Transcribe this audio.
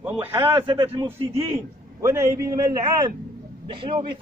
ومحاسبة المفسدين وناهبين المال العام. نحن.